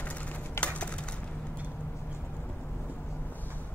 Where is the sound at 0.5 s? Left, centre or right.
Left.